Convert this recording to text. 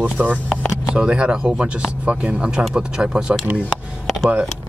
Store. So they had a whole bunch of fucking, I'm trying to put the tripod so I can leave, but.